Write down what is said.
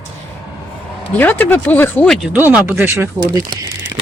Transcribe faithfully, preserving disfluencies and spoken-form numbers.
Я тебе повиходжу, дома будеш виходити.